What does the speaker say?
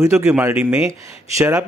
की मालड़ी में शराब।